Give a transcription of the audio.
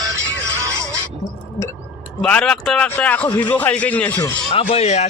12 વાગતા વાગતા આખો ફીરકો ખાલી કરી નાખ્યો. હા ભાઈ, આ.